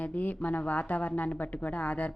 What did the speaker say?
మన వాతావరణాన్ని బట్టి కూడా.